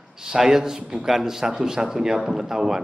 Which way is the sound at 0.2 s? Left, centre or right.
Centre.